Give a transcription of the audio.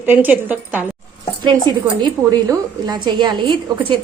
రెండు చేతులతో తాళు. ఫ్రెండ్స్ ఇదిగోండి పూరీలు ఇలా చేయాలి. ఒక చేతి.